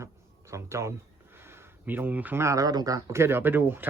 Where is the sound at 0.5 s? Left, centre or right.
Centre.